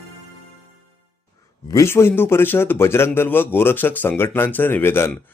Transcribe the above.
विश्व हिंदू परिषद, बजरंग दल व गोरक्षक संघटनांचं निवेदन.